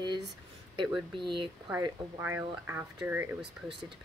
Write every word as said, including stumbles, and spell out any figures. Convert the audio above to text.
It would be quite a while after it was posted to